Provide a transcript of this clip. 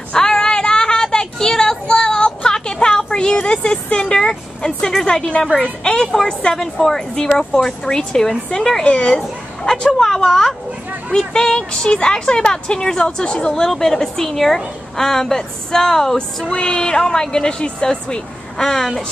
All right, I have the cutest little pocket pal for you. This is Cynder, and Cynder's ID number is A4740432, and Cynder is a Chihuahua. We think she's actually about 10 years old, so she's a little bit of a senior, but so sweet. Oh my goodness, she's so sweet.